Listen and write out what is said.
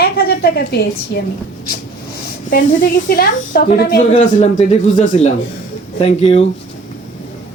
1000 টাকা পেয়েছি আমি। প্যান্ট ধুতে গেছিলাম তখন আমি এটা দরকার ছিলাম তো, এটা খুঁজতেছিলাম। Thank you.